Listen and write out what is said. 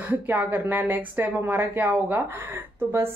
क्या करना है, नेक्स्ट स्टेप हमारा क्या होगा। तो बस।